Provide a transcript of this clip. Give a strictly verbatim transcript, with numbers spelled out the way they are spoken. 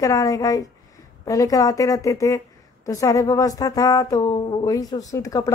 करा रहे गाइस, पहले कराते रहते थे तो सारे व्यवस्था था, तो वही सब शुद्ध कपड़ा।